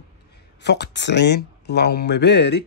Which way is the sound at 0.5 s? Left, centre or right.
Left.